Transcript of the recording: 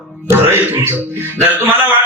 खरं आहे तुमचं. जर तुम्हाला.